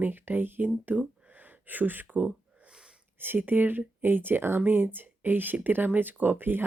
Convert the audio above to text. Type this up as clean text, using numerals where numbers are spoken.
অনেকটাই কিন্তু শুষ্ক। শীতের এই যে আমেজ, এই শীতের আমেজ কফি।